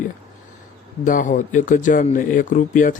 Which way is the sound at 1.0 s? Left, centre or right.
Left.